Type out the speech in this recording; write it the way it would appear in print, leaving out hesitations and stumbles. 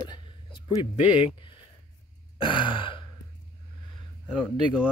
It's pretty big. I don't dig a lot.